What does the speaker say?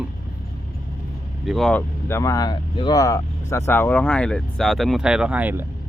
เดี๋ยวก็ดราม่าเดี๋ยวก็สาวๆร้องไห้เลยสาวแต่เมืองไทยร้องไห้เลย